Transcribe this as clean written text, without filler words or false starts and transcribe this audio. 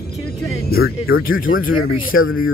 Two twins. Your two twins are going to be 70 years.